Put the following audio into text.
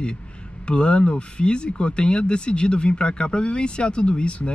plano físico, eu tenha decidido vir pra cá pra vivenciar tudo isso, né?